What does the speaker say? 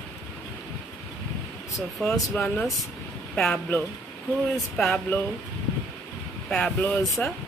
So first one is Pablo. Who is Pablo? Pablo is a